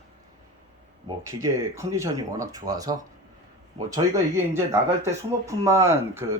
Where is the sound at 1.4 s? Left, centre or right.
Centre.